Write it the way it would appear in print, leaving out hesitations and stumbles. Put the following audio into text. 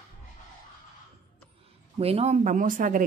Bueno, vamos a agregar.